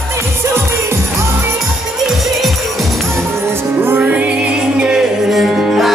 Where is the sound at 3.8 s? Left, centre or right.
Right.